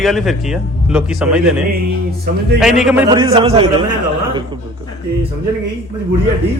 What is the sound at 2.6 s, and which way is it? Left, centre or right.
A man's voice, centre.